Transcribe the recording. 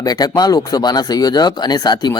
બેઠકમાં લોકસભાના સંયોજક અને સાથી.